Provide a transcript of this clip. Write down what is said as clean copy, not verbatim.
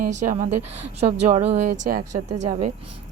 এসে আমাদের সব জড়ো হয়েছে, একসাথে যাবে।